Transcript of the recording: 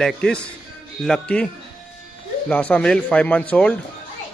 Blackish Lucky Lhasa male, 5 months old.